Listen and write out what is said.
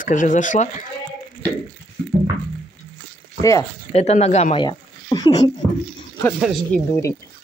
Скажи, зашла? Это нога моя. Подожди, дурень.